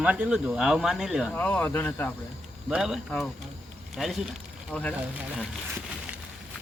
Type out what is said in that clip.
તમારે કેટલું જો આવ માર નહીં લેવાનું. હા, વાંધો નતો આપણે. બરાબર. હા. ચાલીશું. હા, હેડો. હા.